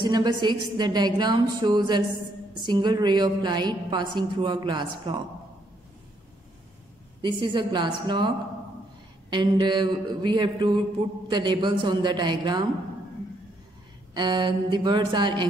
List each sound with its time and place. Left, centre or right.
0.0 s a woman's voice: centre
7.2 s a woman's voice: centre
9.3 s a woman's voice: centre
14.1 s a woman's voice: centre